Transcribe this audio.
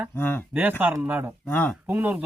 డేస్తార్ ఉన్నాడు. పుంగనూరు.